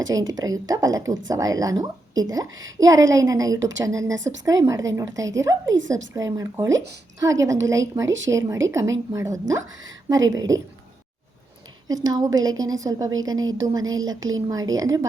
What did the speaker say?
ಜಯಂತಿ ಪ್ರಯುಕ್ತ ಪಲ್ಲಕ್ಕಿ ಉತ್ಸವ ಎಲ್ಲನೂ ಇದೆ. ಯಾರೆಲ್ಲ ಈ ನನ್ನ ಯೂಟ್ಯೂಬ್ ಚಾನಲ್ನ ಸಬ್ಸ್ಕ್ರೈಬ್ ಮಾಡದೆ ನೋಡ್ತಾ ಇದ್ದೀರೋ, ಪ್ಲೀಸ್ ಸಬ್ಸ್ಕ್ರೈಬ್ ಮಾಡ್ಕೊಳ್ಳಿ. ಹಾಗೆ ಒಂದು ಲೈಕ್ ಮಾಡಿ, ಶೇರ್ ಮಾಡಿ, ಕಮೆಂಟ್ ಮಾಡೋದನ್ನ ಮರಿಬೇಡಿ. ಇವತ್ತು ನಾವು ಬೆಳಗ್ಗೆನೇ ಸ್ವಲ್ಪ ಬೇಗನೆ ಎದ್ದು ಮನೆಯೆಲ್ಲ ಕ್ಲೀನ್ ಮಾಡಿ, ಅಂದರೆ.